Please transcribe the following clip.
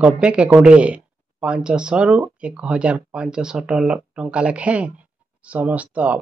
Bank ଆକାଉଣ୍ଟରେ 500ରୁ 1500 ଟଙ୍କା ଲେଖାଏଁ ସମସ୍ତ।